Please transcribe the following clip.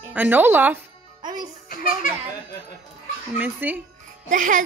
An Olaf? I mean, snowman. Let me see. That has.